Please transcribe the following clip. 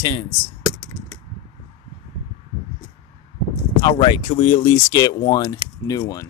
Tins. All right, could we at least get one new one?